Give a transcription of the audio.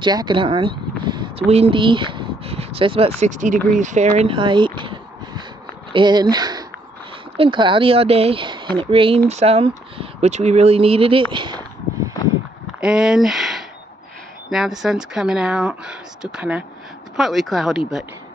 Jacket on. It's windy, so it's about 60 degrees Fahrenheit, and it's been cloudy all day, and it rained some, which we really needed it. And now the sun's coming out. Still kind of, it's partly cloudy, but